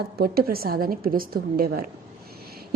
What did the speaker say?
పొట్టి ప్రసాద్ అని పిలుస్తూ ఉండేవారు.